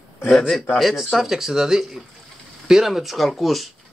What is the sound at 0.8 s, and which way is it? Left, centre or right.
Speech, centre.